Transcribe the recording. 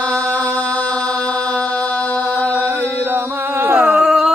Rama.